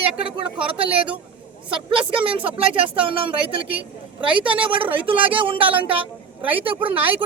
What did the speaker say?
ఎక్కడ కూడా కొరత లేదు. సర్ప్లస్గా మేము సప్లై చేస్తా ఉన్నాం రైతులకి. రైతు అనేవాడు రైతులాగే ఉండాలంట. రైతు ఎప్పుడు నాయకుడు.